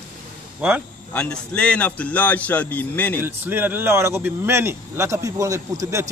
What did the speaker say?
What? And the slain of the Lord shall be many. The slain of the Lord are going to be many. A lot of people going to get put to death.